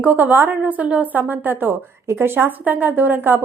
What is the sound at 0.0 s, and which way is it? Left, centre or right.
A woman's voice, right.